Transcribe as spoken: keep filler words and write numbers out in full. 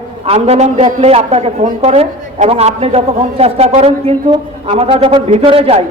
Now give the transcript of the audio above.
আন্দোলন দেখলেই আপনাকে ফোন করে এবং আপনি যতক্ষণ চেষ্টা করেন, কিন্তু আমরা যখন ভিতরে যাই।